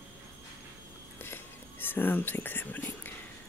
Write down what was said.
Something's happening.